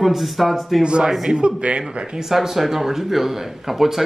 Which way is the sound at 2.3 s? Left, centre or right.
Centre.